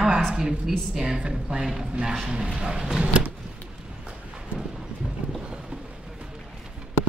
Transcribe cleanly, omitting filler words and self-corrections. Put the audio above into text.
Now ask you to please stand for the playing of the national anthem.